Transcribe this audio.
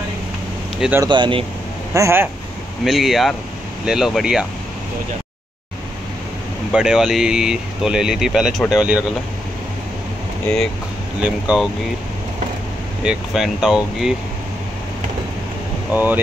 इधर तो है नहीं, है मिल गई यार, ले लो बढ़िया। बड़े वाली तो ले ली थी पहले, छोटे वाली रख ले। एक लिमका होगी, एक फैंटा होगी और।